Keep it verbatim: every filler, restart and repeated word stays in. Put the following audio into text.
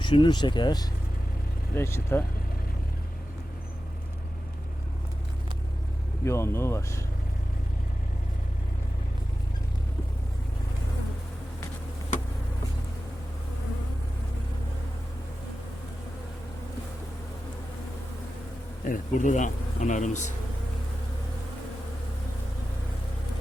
Düşünürsek eğer beş çıta yoğunluğu var. Evet, burada da anarımız.